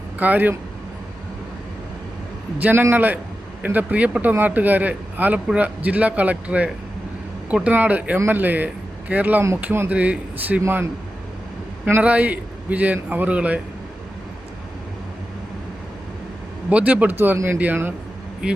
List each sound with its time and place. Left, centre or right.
0.2 s speech: right
2.6 s a man's voice: right
12.0 s a man's voice: centre
16.6 s speech: centre
17.3 s a man's voice: right
17.6 s speech: right
18.4 s speech: centre